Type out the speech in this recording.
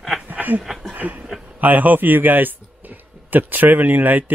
I hope you guys the traveling like.